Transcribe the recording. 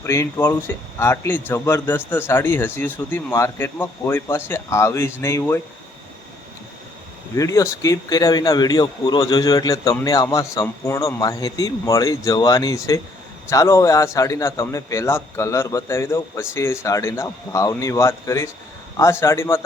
પ્રિન્ટવાળું છે. આટલી જબરદસ્ત સાડી હજી સુધી માર્કેટમાં કોઈ પાસે આવી જ નહીં હોય. વિડીયો સ્કીપ કર્યા વિના વિડીયો પૂરો જોજો, એટલે તમને આમાં સંપૂર્ણ માહિતી મળી જવાની છે. ચાલો, હવે આ સાડીના તમને પહેલાં કલર બતાવી દઉં, પછી એ સાડીના ભાવની વાત કરીશ. આ સાડીમાં.